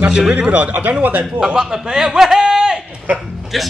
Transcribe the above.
That's a really good idea. I don't know what they're for. A bottle of beer. Way! Just